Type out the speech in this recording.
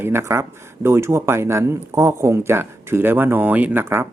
นะครับ โดยทั่วไปนั้นก็คงจะถือได้ว่าน้อยนะครับ